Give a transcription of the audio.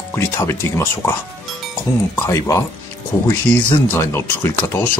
っくり食べていきましょうか。今回はコーヒーぜんざいの作り方を紹